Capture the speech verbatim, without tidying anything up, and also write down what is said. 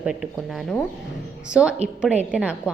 పెట్టుకున్నాను. సో ఇప్పుడైతే నాకు.